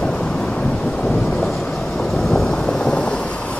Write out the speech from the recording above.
(no speech)